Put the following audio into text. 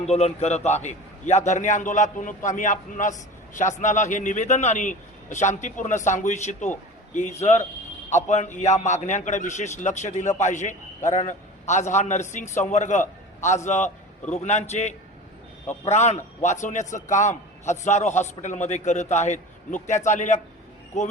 आंदोलन करत आहे. या धरणे आंदोलनातून आम्ही आपणास शासनाला हे निवेदन आणि शांतीपूर्ण सांगू इच्छितो की जर आपण या मागण्यांकडे विशेष लक्ष दिलं पाहिजे, कारण आज हा नर्सिंग संवर्ग आज रुग्णांचे प्राण वाचवण्याचं काम हजारो हॉस्पिटलमध्ये करत आहेत. नुकत्याच आलेल्या कोविड.